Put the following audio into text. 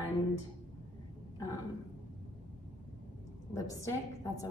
And lipstick. That's a